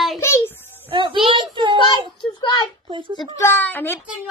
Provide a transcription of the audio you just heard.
Peace. Please subscribe, subscribe, Please subscribe. And hit the